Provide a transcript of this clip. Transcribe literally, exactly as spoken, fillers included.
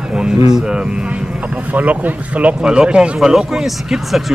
Und ähm, Aber Verlockung, Verlockung, Verlockung, Verlockung ist, gibt es natürlich.